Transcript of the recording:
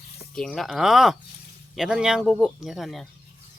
เก่งแล้วอ๋อ อย่าทันยางบุบุอย่าทันยาง